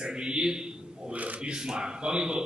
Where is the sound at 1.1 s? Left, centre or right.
Right.